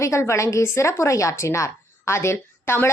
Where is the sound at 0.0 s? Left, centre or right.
Left.